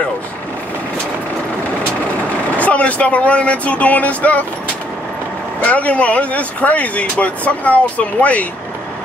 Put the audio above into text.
Some of this stuff I'm running into doing this stuff, man, don't get me wrong, it's crazy, but somehow, some way,